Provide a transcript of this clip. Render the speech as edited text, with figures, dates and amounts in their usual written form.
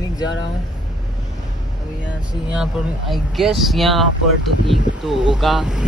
जा रहा हूँ। अब यहाँ से यहाँ पर I guess यहाँ पर तो एक तो होगा।